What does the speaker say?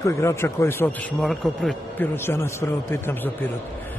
Igrača koji su otišli, moram kao pre Piroćanac prvo pitam za Pirot.